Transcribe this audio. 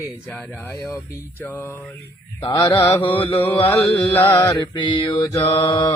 যারা অবিচল, তারা হলো আল্লাহর প্রিয়জন।